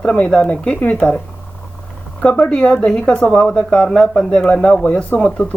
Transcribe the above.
ಮೈದಾನಕ್ಕೆ ಇಳಿತಾರೆ. ಕಬಡ್ಡಿಯ ದೈಹಿಕ ಸ್ವಭಾವದ ಕಾರಣ ಪಂದ್ಯಗಳನ್ನು ವಯಸ್ಸು ಮತ್ತು